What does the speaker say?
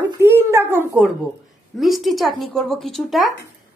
আমি তিন রকম করব। মিষ্টি চাটনি করব কিছুটা।